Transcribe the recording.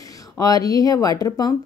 और ये है वाटर पंप।